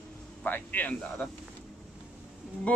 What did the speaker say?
Vai, è andata.